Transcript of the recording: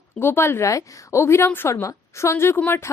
Gopal Roy, Abhiram Sharma, Sanjay Kumar.